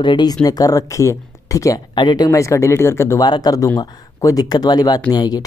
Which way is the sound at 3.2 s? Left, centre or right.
Left.